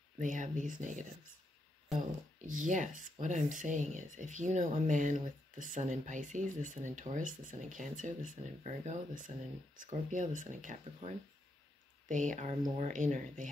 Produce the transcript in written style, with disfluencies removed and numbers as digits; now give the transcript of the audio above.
They have these negatives. So yes, what I'm saying is, if you know a man with the sun in Pisces, the sun in Taurus, the sun in Cancer, the sun in Virgo, the sun in Scorpio, the sun in Capricorn, they are more inner. They